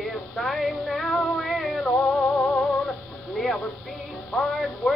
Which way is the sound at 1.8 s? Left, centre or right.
Centre.